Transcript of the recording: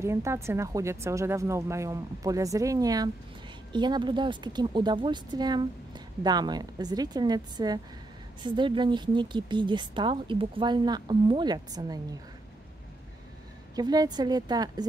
Ориентации находятся уже давно в моем поле зрения. И я наблюдаю, с каким удовольствием дамы, зрительницы, создают для них некий пьедестал и буквально молятся на них. Является ли это